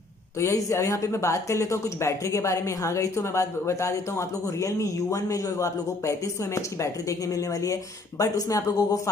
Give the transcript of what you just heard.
तो यही अब यहाँ पे मैं बात कर लेता हूँ कुछ बैटरी के बारे में। हाँ गाइस, तो मैं बात बता देता हूँ आप लोगों को Realme U1 में जो है वो आप लोगों को 3500 mAh की बैटरी देखने मिलने वाली है, बट उसमें आप लोगों को।